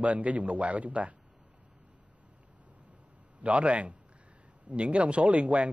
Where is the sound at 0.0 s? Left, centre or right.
Right.